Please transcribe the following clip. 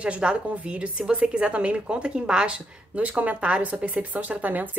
Te ajudado com o vídeo. Se você quiser também, me conta aqui embaixo nos comentários sua percepção de tratamento. Se